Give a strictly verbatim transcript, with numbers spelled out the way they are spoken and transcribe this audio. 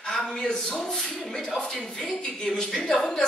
Haben mir so viel mit auf den Weg gegeben. Ich bin darum das